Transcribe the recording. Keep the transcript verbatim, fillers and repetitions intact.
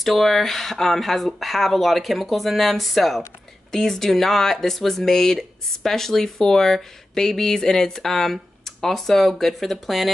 Store um, has have a lot of chemicals in them. So these do not. This was made specially for babies, and it's um, also good for the planet.